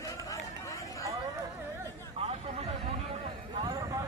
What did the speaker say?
और 800 metre junior.